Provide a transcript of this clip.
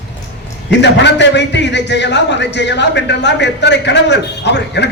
இந்த பணத்தை வைத்து இதை செய்யலாம் அதை செய்யலாம் என்றெல்லாம் எத்தனை கனவுகள் அவர் எனக்கு.